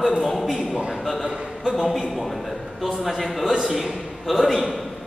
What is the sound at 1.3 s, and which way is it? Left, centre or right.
Speech, right.